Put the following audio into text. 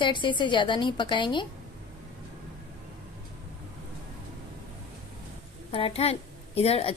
Side से इसे ज़्यादा नहीं पकाएंगे। पराठा इधर।